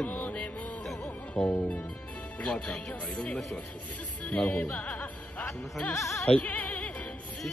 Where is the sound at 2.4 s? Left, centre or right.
Left.